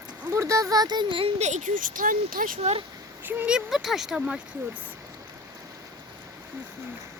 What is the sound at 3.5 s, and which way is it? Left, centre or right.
Speech, centre.